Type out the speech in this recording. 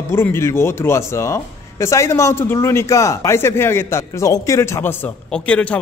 무릎 밀고 들어왔어. Side mount 누르니까 bicep 해야겠다. 그래서 어깨를 잡았어. 어깨를 잡.